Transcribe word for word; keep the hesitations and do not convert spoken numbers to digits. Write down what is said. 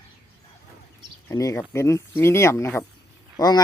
อันนี้ก็เป็นมีเนียมนะครับว่า